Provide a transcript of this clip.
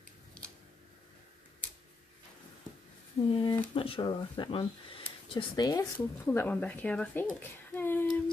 Yeah, not sure I like that one just there, so we'll pull that one back out, I think.